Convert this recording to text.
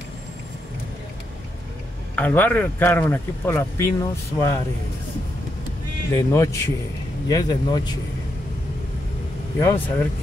Al barrio del Carmen, aquí por la Pino Suárez. De noche, ya es de noche. Y vamos a ver qué.